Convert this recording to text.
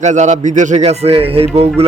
যারা বিদেশে গেছে এই বউগুলো।